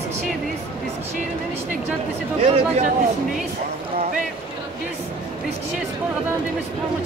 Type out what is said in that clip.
Eskişehir'deyiz. Eskişehir'in en işlek Caddesi Doktorlar Caddesi'ndeyiz. Ve biz Eskişehirspor Adana Demirspor maçı.